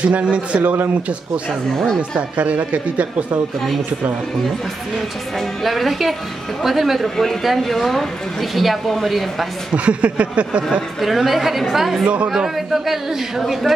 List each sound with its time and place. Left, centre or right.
0.0 s speech: right
2.0 s speech: right
5.6 s speech: centre
9.8 s a sound: right
11.0 s speech: centre